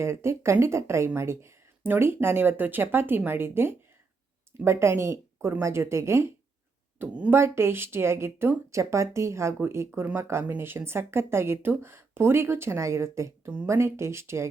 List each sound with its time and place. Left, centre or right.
0.0 s speech: right
7.0 s speech: centre
7.3 s speech: right